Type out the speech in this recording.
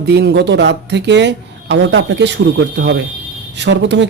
দিনগত রাত থেকে আমলটা আপনাকে শুরু করতে হবে। সর্বপ্রথমে।